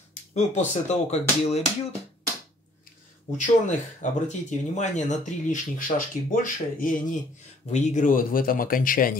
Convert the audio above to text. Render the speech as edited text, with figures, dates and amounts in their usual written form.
Ну, после того, как белые бьют, у черных, обратите внимание, на 3 лишних шашки больше, и они выигрывают в этом окончании.